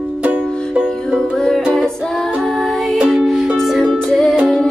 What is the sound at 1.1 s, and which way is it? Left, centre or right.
Music, centre.